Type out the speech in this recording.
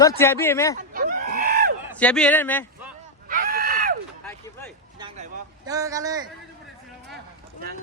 รถเสียบี้ไหม เสียบี้ได้ไหม เจอกันเลย